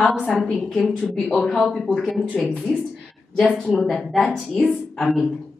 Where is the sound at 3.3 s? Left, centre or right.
Centre.